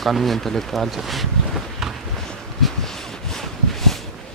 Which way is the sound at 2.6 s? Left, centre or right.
Centre.